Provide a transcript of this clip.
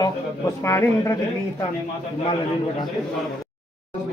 పుష్పాణి ప్రతిగృహీత.